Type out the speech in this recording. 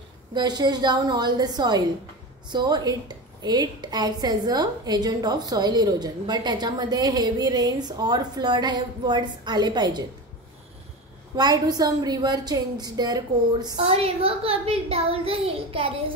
Gushes down all the soil. So it acts as a agent of soil erosion. But त्याच्यामध्ये heavy rains or flood hey words आले पाहिजेत. Why do some river change their course? A river coming down the hill carries.